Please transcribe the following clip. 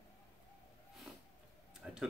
I took